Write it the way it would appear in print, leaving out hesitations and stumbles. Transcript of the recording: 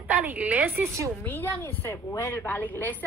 A la iglesia y se humillan y se vuelva a la iglesia.